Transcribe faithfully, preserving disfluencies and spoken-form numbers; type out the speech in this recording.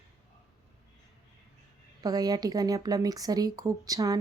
बघा, या ठिकाणी आपला मिक्सरही खूप छान.